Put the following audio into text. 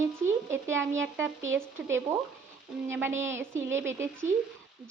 এতে আমি একটা পেস্ট দেব, মানে শিলে বেটেছি।